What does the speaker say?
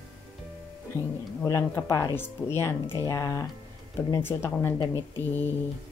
Ayan, walang kaparis po yan. Kaya pag nagsuot ako ng damit, eh,